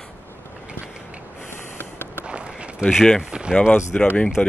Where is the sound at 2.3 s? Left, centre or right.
Right.